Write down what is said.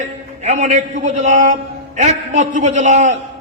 এমন একটি উপজেলা, একমাত্র উপজেলা।